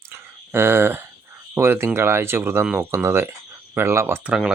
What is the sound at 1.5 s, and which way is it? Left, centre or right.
Speech, right.